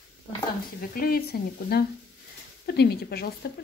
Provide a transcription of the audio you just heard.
Он сам себе клеится, никуда. Поднимите, пожалуйста.